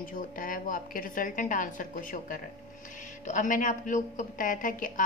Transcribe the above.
जो होता है वो आपके रिजल्टेंट आंसर को शो कर रहा है। तो अब मैंने आप लोगों को बताया था कि।